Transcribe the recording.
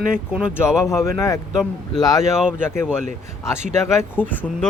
কোনো জবাব হবে না, একদম লাজবাব যাকে বলে। 80 টাকায় খুব সুন্দর।